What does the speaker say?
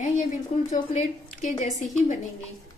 ये बिल्कुल चॉकलेट के जैसे ही बनेंगे।